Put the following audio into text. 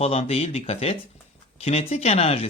Falan değil, dikkat et. Kinetik enerji.